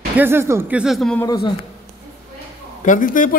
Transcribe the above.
¿Qué es esto? ¿Qué es esto, mamá Rosa? ¿Carnita de